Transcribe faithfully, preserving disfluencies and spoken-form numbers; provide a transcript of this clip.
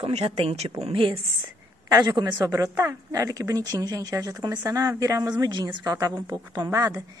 Como já tem, tipo, um mês, ela já começou a brotar. Olha que bonitinho, gente. Ela já tá começando a virar umas mudinhas, porque ela tava um pouco tombada.